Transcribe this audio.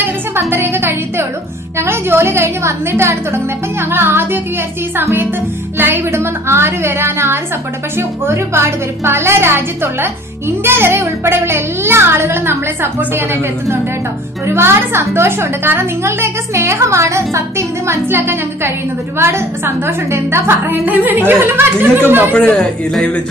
ഏകദേശം 10:30 കഴിയത്തേ ഉള്ളൂ. ഞങ്ങൾ ജോലി കഴിഞ്ഞ് വന്നിട്ടാണ് തുടങ്ങുന്നത്. അപ്പൊ ഞങ്ങൾ ആദ്യമൊക്കെ വിചാരിച്ച് ഈ സമയത്ത് ലൈവ് ഇടുമ്പോൾ ആര് വരാൻ, ആര് സപ്പോർട്ട്. പക്ഷെ ഒരുപാട് പേര് പല രാജ്യത്തുള്ള ഇന്ത്യ വരെ ഉൾപ്പെടെയുള്ള എല്ലാ ആളുകളും നമ്മളെ സപ്പോർട്ട് ചെയ്യാനായിട്ട് എത്തുന്നുണ്ട് കേട്ടോ. ഒരുപാട് സന്തോഷമുണ്ട്. കാരണം നിങ്ങളുടെയൊക്കെ സ്നേഹമാണ് സത്യം ഇത് മനസ്സിലാക്കാൻ ഞങ്ങൾക്ക് കഴിയുന്നത്. ഒരുപാട് സന്തോഷമുണ്ട്. എന്താ പറയണ്ടതെന്ന് എനിക്ക് നിങ്ങൾക്കും അപ്പോഴേ ഈ ലൈവില്.